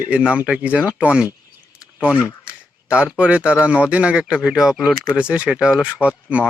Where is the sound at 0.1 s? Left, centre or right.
Centre.